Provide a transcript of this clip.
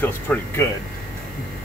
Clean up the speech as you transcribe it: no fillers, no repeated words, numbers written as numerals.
Feels pretty good.